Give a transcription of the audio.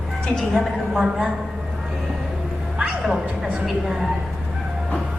จริงๆแล้วมันคือความรัก กระหม่อมฉันอัศวินนา